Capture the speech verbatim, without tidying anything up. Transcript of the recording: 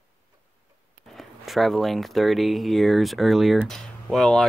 Traveling thirty years earlier. Well, I